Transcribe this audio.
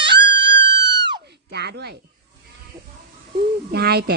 จ๋าด้วย ยายแต่